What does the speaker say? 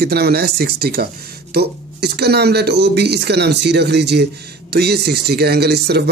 कितना बना है 60 का। तो इसका नाम late O B, इसका नाम सी रख लीजिए। तो ये 60 का एंगल इस तरफ।